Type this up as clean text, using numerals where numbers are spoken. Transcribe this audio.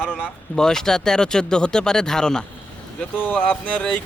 ধারণা। বয়সটা 13-14 হতে পারে ধারণা। যেহেতু আপনার এই।